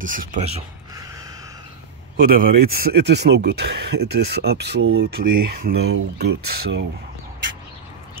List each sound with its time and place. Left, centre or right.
0.0 s speech: right
2.1 s speech: right